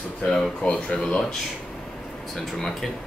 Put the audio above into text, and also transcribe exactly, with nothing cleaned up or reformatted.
Hotel called Travelodge, Central Market.